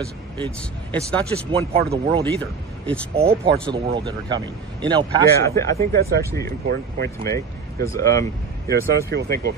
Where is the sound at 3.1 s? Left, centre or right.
Centre.